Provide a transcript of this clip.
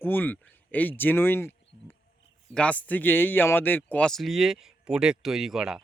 কুল এই জেনুইন গাছ থেকে এই আমাদের কষ নিয়ে প্রোডাক্ট তৈরি করা।